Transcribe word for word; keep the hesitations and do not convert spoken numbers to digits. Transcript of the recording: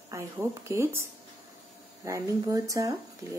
I hope kids, rhyming words are clear.